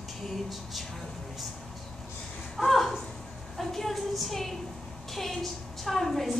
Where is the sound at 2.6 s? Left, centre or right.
Centre.